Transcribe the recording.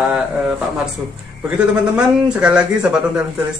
Pak Marsup. Begitu teman-teman, sekali lagi sahabat Ondel.